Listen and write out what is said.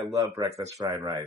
I love breakfast fried rice.